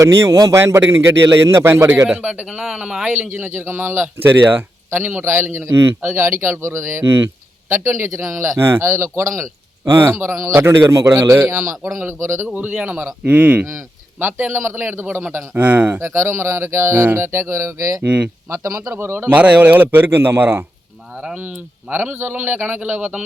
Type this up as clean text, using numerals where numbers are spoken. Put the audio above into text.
நீ உன் பயன்பாட்டுக்கு நீ கேட்டியல்ல, என்ன பயன்பாடு கேட்ட? பயன்பாட்டுக்குன்னா நம்ம ஆயில் இன்ஜின் வச்சிருக்கோமால. சரியா. தண்ணி மோட்டர் ஆயில் இன்ஜினுக்கு அதுக்கு அடிக்கால் போடுறது. தட்டு வண்டி வச்சிருக்காங்களே, அதுல குடங்கள் குடம் போடுறாங்கல்ல. தட்டு வண்டிக்கு வருமா குடங்கள்? ஆமா, குடங்களுக்கு போடுறதுக்கு உறுதியான மரம். மத்த எந்த மரத்துலயும் எடுத்து போட மாட்டாங்க. இந்த கருவ மரம் இருக்கு, இந்த தேக்கு மரம் இருக்கு. மத்த மரத்துல போறோட மரம் எவ்வளோ எவ்வளோ பெருக்கும் இந்த மரம்? மரம்னு சொல்ல முடியாது, கணக்குல பார்த்தோம்னா.